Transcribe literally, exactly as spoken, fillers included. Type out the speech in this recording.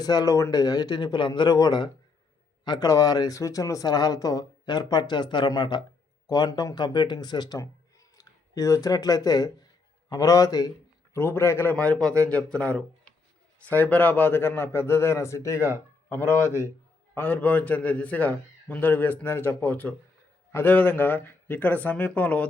దేశాల్లో ఉండే IT నిపుణులు అందరూ కూడా అక్కడ వారి సూచనలు, సలహాలతో ఏర్పాటు చేస్తారన్నమాట. Quantum computing system ఇది వచ్చినట్లయితే అమరావతి రూపురేఖలే మారిపోతాయని చెప్తున్నారు. సైబరాబాద్ కన్నా పెద్దదైన సిటీగా అమరావతి ఆవిర్భావం చెందే దిశగా ముందడుగు వేస్తుందని చెప్పవచ్చు. అదేవిధంగా ఇక్కడ సమీపంలో.